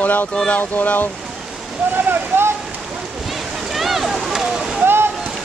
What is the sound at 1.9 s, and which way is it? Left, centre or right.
Speech, right.